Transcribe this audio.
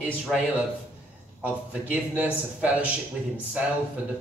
Israel of forgiveness, of fellowship with himself, and of